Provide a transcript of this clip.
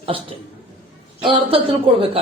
ಅಷ್ಟೇ. ಅದು ಅರ್ಥ ತಿಳ್ಕೊಳ್ಬೇಕಾ.